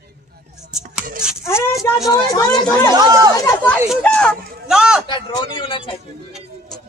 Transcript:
अरे जा दो। ड्रॉ नहीं होना चाहिए।